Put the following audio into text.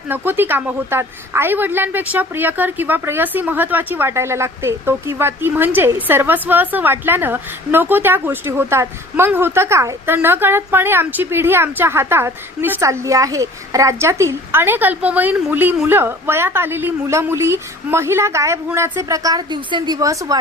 नको ती कामं होतात. आई वडिलांपेक्षा प्रियकर किंवा प्रेयसी महत्वाची वाटायला लागते. तो किंवा ती म्हणजे सर्वस्व असं वाटल्यानं नको त्या गोष्टी होतात. मग होतं काय, तर नकळतपणे आमची पिढी आमच्या हातात चालली आहे. राज्यातील अनेक अल्पवयीन मुली, मुलं, वयात आलेली मुलं, मुली, महिला गायब होण्याचे प्रकार दिवसेंदिवस.